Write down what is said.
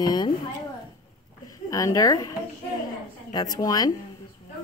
Then under, that's one.